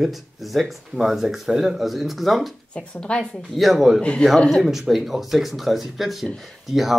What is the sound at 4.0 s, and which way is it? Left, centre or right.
Speech, centre.